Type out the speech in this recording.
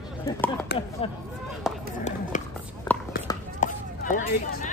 4-8.